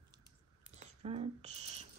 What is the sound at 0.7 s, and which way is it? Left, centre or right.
Rodents, centre.